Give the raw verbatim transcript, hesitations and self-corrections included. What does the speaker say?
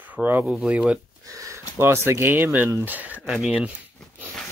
probably what lost the game. And I mean,